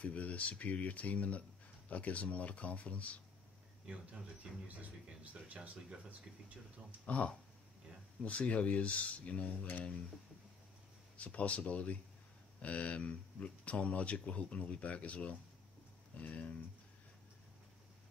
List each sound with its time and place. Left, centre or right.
0.0 s speech: left
3.8 s speech: right
7.1 s speech: left
11.1 s speech: left